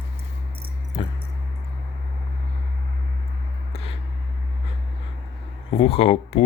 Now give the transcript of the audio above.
Вуха.